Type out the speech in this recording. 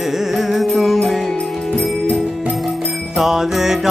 তুমি তারে।